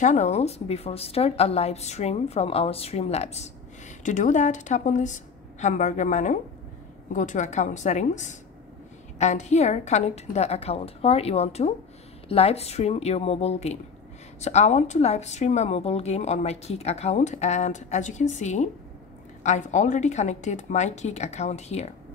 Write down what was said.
Channels before start a live stream from our Streamlabs. To do that, tap on this hamburger menu, go to account settings, and here connect the account where you want to live stream your mobile game. So I want to live stream my mobile game on my Kick account, and as you can see, I've already connected my Kick account here.